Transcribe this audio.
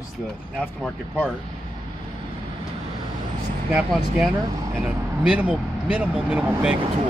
The aftermarket part, Snap-on scanner, and a minimal, minimal, minimal bank of tools.